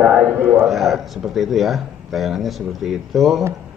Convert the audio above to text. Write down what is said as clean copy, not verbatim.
Ya, seperti itu ya, tayangannya seperti itu.